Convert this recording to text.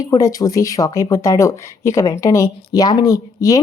కూడా చూసి షాక్ అయిపోతాడు. ఇక వెంటనే యామిని.